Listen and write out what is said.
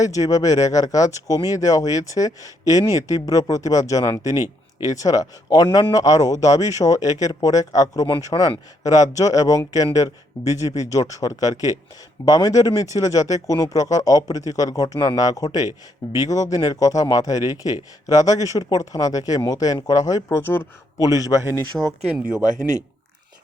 যেভাবে রেগার কাজ কমিয়ে দেওয়া হয়েছে, এ নিয়ে তীব্র প্রতিবাদ জানান তিনি। এছাড়া অন্যান্য আরও দাবি সহ একের পর এক আক্রমণ শোনান রাজ্য এবং কেন্দ্রের বিজেপি জোট সরকারকে। বামেদের মিছিলে যাতে কোনো প্রকার অপ্রীতিকর ঘটনা না ঘটে, বিগত দিনের কথা মাথায় রেখে রাধাকিশোরপুর থানা থেকে মোতায়েন করা হয় প্রচুর পুলিশ বাহিনী সহ কেন্দ্রীয় বাহিনী।